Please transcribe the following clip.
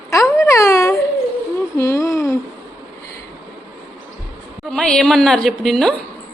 అవునా? అమ్మా ఏమన్నారు చెప్పు నిన్ను?